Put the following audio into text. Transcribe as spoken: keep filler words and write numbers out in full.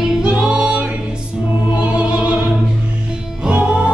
Glorious morn.